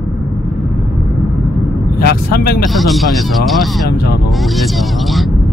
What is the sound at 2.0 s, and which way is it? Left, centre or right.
Speech, left.